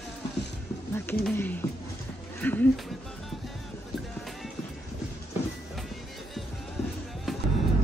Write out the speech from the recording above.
Lucky day.